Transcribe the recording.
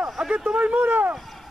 ¡Aquí Tomás Mora!